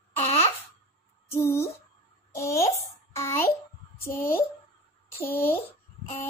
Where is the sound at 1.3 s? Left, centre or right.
Centre.